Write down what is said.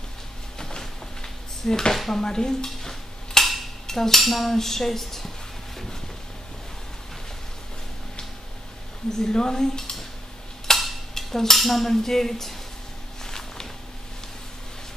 Цвет аквамарин, толщина 0,6. Зеленый, толщина 0,9.